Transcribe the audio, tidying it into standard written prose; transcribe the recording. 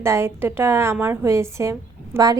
দায়িত্বটা আমার হয়েছে। বাড়ি।